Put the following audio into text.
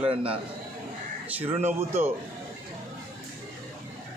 చిరునవ్వుతో.